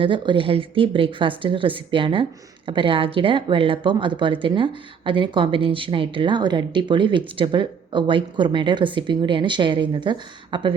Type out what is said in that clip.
ഒരു ഹെൽത്തി ബ്രേക്ക്ഫാസ്റ്റിന്റെ റെസിപ്പിയാണ്. അപ്പോൾ രാഗിയുടെ വെള്ളപ്പം അതുപോലെ തന്നെ അതിന് കോമ്പിനേഷനായിട്ടുള്ള ഒരു അടിപൊളി വെജിറ്റബിൾ വൈറ്റ് കുറുമയുടെ റെസിപ്പിയും കൂടിയാണ് ഷെയർ ചെയ്യുന്നത്. അപ്പോൾ.